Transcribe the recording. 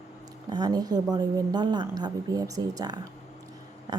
นะคะนี่คือบริเวณด้านหลังค่ะพี่พี่ FC จ๋า